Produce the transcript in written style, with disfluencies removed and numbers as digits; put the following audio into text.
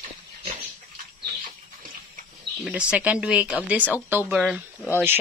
The second week of this October, we'll